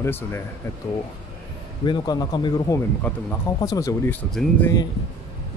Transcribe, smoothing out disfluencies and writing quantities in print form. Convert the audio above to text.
あれですよね、上野から中目黒方面向かっても仲御徒町降りる人全然。